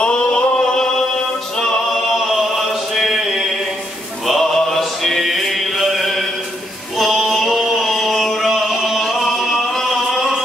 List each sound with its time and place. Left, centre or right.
0.0 s music: centre
2.3 s a sound: centre
7.0 s chant: centre
8.5 s music: centre